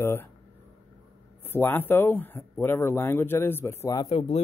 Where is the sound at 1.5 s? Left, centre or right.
Centre.